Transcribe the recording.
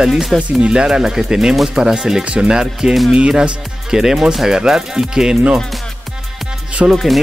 Lista similar a la que tenemos para seleccionar qué miras queremos agarrar y qué no. Solo que en